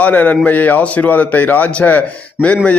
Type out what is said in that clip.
நன்மையை, ஆசீர்வாதத்தை, ராஜ மேன்மையை.